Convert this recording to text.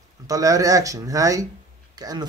نطلع ال reaction هاي كأنه.